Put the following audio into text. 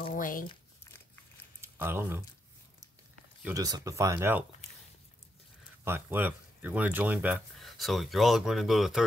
Away. I don't know. You'll just have to find out. Fine, whatever. You're going to join back. So you're all going to go to third.